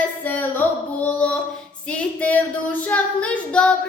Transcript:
Весело було, сійте в душах лиш добро.